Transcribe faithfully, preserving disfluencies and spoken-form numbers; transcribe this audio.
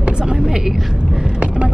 Is that my mate? Oh my